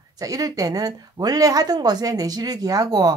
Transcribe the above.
자, 이럴 때는 원래 하던 것에 내실을 기하고.